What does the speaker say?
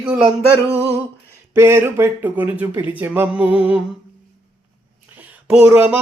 పేరు పెట్టుకొనుచు పిలిచె మమ్ము. పూర్వమ.